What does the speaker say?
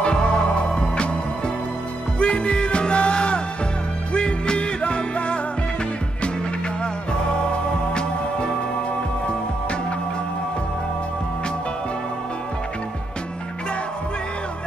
We need a love. We need a love. We need a love. That's real.